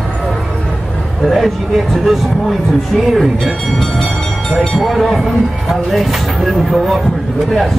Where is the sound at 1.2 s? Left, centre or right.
Centre.